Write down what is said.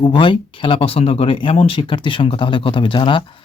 উভয় খেলা পছন্দ করে এমন শিক্ষার্থীর সংখ্যা তাহলে কত হবে? যারা